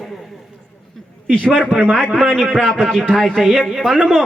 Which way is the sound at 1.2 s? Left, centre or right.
Right.